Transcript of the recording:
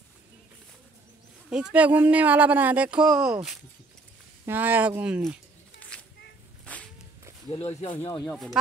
इस पे घूमने वाला बना है, देखो यहाँ आया है घूमने। ये लो ऐसे यहाँ यहाँ पहले।